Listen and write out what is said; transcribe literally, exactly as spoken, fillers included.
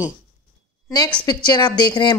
Next picture आप देख रहे हैं।